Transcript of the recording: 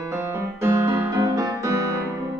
(no speech)